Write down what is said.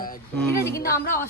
ঠিক আছে, কিন্তু আমরা।